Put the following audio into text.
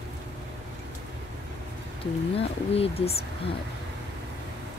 Do not weigh this part.